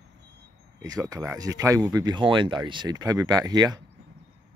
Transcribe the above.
He's got to come out. His plane will be behind though, you see. The plane will be back here.